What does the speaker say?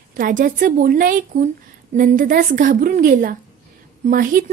राजाचं बोलणं ऐकून नंददास घाबरून गेला. माहीत.